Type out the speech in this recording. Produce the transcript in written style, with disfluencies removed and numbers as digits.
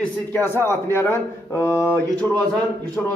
سۭتۍ کیٛاہ سا اَتھ نیران، یہِ چھُ روزان۔